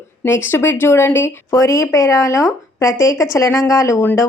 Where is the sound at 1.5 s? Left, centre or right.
Left.